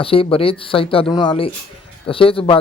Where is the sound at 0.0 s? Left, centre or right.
Left.